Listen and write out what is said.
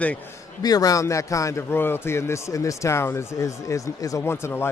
Be around that kind of royalty in this town is a once in a lifetime.